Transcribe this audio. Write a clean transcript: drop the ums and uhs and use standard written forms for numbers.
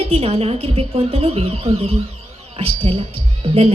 ನಾನಾಗಿರ್ಬೇಕು ಅಂತನೂ ಬೇಡ್ಕೊಂಡಿರಿ. ಅಷ್ಟೆಲ್ಲ ನನ್ನ.